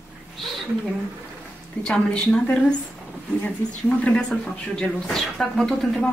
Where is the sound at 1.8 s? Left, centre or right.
Centre.